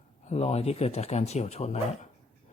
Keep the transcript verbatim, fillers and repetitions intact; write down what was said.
รอยที่เกิดจากการเฉี่ยวชนนะฮะ